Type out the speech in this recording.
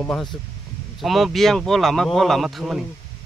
Omo biyang bo lama, bo lama thangmani?